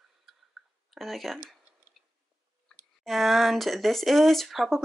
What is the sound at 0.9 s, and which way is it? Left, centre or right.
Speech, centre.